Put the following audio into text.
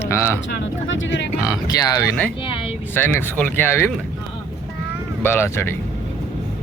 હા. પૂછાણો ખબર છે ઘરે? હા, ક્યાં આવી નહીં? ક્યાં આવી? સૈનિક સ્કૂલ ક્યાં આવી એમ ને? હા. બાલાચડી.